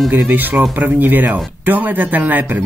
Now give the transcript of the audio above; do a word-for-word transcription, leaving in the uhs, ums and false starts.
Kdy vyšlo první video. Dohledatelné první.